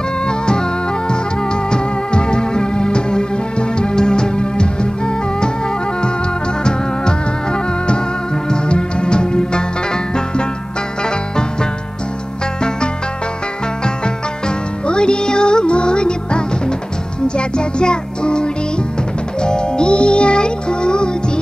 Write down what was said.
ওরে ও মন পাখি, যা যা যা উড়ে নিয়ে আয় খুঁজে।